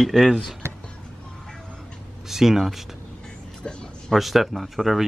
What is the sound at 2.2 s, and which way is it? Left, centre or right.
Speech, centre.